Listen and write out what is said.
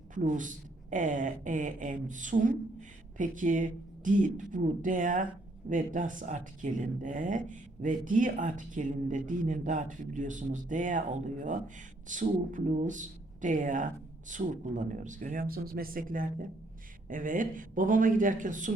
Plus E, E, M, zum. Peki die, bu der ve das artikelinde ve die artikelinde die'nin datifi biliyorsunuz der oluyor. Zu plus der, zur kullanıyoruz. Görüyor musunuz mesleklerde? Evet. Babama giderken zum.